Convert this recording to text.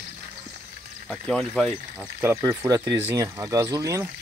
Aqui é onde vai aquela perfuratrizinha, a gasolina.